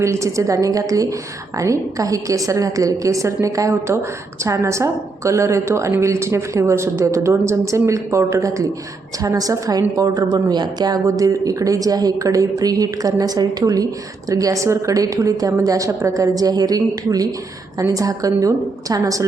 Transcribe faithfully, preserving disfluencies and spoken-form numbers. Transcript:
वेलचीचे दाणे घातले आणि काही केसर घातलेले. केसरने काय होतं, छान असा कलर येतो आणि वेलचीने फ्लेवरसुद्धा येतो. दोन चमचे मिल्क पावडर घातली. छान असं फाईन पावडर बनवूया. त्या अगोदर इकडे जे आहे कढई प्री हीट करण्यासाठी ठेवली. तर गॅसवर कढई ठेवली, त्यामध्ये अशा प्रकारे जे आहे रिंग ठेवली आणि झाकण देऊन छान असं.